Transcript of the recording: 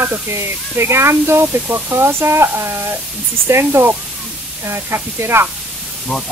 Che pregando per qualcosa, insistendo, capiterà. But